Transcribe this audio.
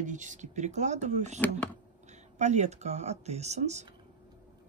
Периодически перекладываю все. Палетка от Essence.